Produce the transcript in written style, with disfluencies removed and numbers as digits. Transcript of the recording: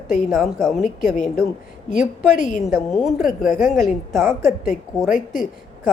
நாம் கவனிக்க வேண்டும். இப்படி இந்த மூன்று கிரகங்களின் தாக்கத்தை குறைத்து.